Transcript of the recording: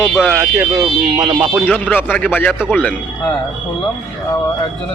আজকে মানে মাপন যন্ত্র আপনারা কি বাজেয়াপ্ত করলেন? হ্যাঁ, করলাম। একজনের।